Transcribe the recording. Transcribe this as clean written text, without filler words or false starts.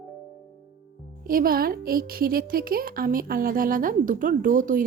এবার এই ক্ষীরের থেকে আমি আলাদা আলাদা দুটো ডো তৈরি।